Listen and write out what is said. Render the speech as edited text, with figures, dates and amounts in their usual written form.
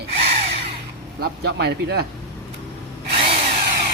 รับเจาะใหม่นะพี่เด้อ